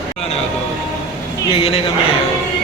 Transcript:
नाही होतो. ये गेले कमी आहे.